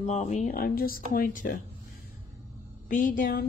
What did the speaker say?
Mommy. I'm just going to be down.